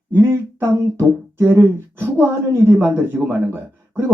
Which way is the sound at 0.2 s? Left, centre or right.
Right.